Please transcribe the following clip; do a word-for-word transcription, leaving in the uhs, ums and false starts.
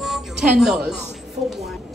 Ten dollars. For one.